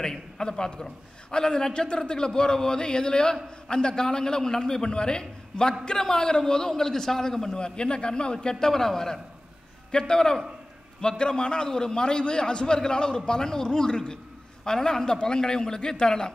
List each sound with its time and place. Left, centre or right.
0.4 s a man's voice: left
7.5 s a man's voice: left; by 9.2 s centre
9.8 s a man's voice: left